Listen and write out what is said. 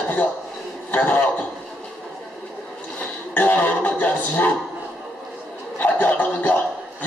Federaalka inaan horumar gaarsiiyo xagga dhaqanka.